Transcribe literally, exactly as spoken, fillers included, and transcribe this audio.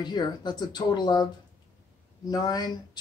Here, that's a total of nine.